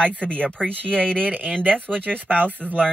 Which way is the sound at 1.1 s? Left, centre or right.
Right.